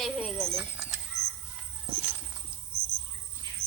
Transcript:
হয়ে গেল।